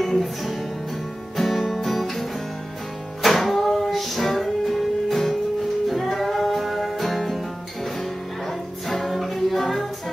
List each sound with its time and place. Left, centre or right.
0.0 s music: centre